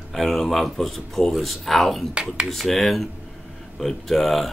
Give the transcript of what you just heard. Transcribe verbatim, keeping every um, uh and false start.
I don't know if I'm supposed to pull this out and put this in, but uh,